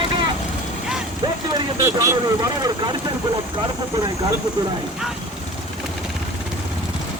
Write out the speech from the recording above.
ஓட்டி வருகின்ற சாரதி வடவர் கரிசல் குளம் கருப்பு துணை, கருப்பு துணை.